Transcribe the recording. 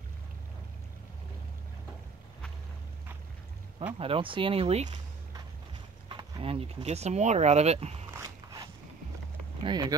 Well, I don't see any leaks, and you can get some water out of it. There you go.